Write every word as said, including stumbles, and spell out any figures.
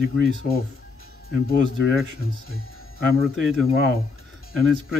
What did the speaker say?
Degrees off in both directions. Like I'm rotating, wow, and it's pretty.